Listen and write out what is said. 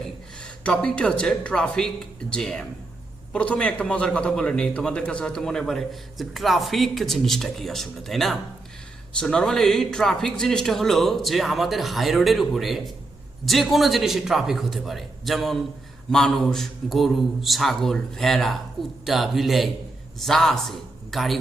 টপিকটা হচ্ছে traffic jam. প্রথমে একটা মজার কথা বলে নিই, তোমাদের কাছে হয়তো মনে পারে যে ট্রাফিক জিনিসটা কি আসলে, তাই না? So normally traffic জিনিসটা হলো যে আমাদের হাই রোডের উপরে যে কোনো জিনিসই ট্রাফিক হতে পারে, যেমন মানুষ, গরু, ছাগল, ভেড়া, কুত্তা, বিলাই যা আছে, গাড়ি।